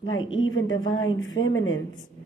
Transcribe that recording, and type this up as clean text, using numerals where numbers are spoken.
Like even divine feminines.